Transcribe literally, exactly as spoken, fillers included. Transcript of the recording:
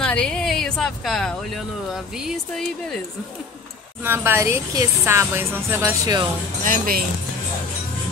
Na areia, sabe? Ficar olhando a vista e beleza. Na Barequeçaba, em São Sebastião, né, bem?